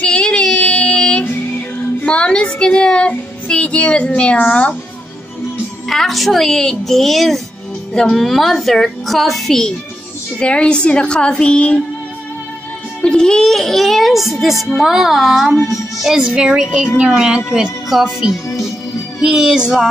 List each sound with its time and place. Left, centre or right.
0.0 s child singing: centre
2.0 s speech: centre
5.9 s a woman's voice: centre
13.0 s a woman's voice: centre